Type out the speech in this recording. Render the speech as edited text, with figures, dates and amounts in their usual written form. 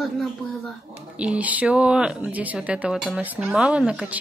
Было. И еще здесь вот это вот она снимала на качели.